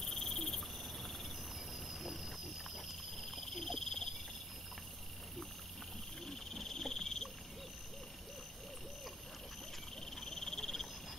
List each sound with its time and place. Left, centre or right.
0.0 s cricket: centre
1.9 s a sound: centre
3.3 s frog: centre
6.2 s cricket: centre
10.2 s frog: centre